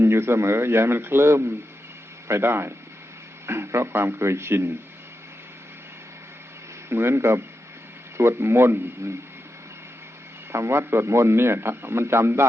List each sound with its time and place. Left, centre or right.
0.0 s a man's voice: right
6.9 s a man's voice: right
10.5 s a man's voice: right